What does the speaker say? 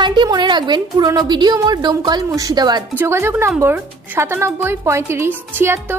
মনে রাখবেন, পুরনো বিডিও মোড়, ডোমকল, মুর্শিদাবাদ। যোগাযোগ নম্বর 973576।